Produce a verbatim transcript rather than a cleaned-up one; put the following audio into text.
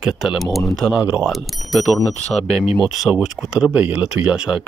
እያስከተለ መሆኑን ተናግረዋል። በጦርነቱ ሳቢያ የሚሞቱ ሰዎች ቁጥር በየዕለቱ እያሻቀበ።